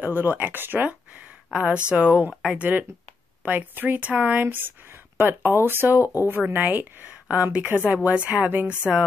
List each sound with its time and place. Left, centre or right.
0.0 s speech: right
1.5 s speech: centre